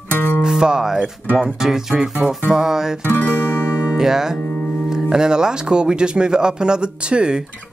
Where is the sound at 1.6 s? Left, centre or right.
Centre.